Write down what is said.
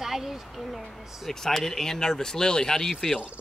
Excited and nervous. Excited and nervous. Lily, how do you feel?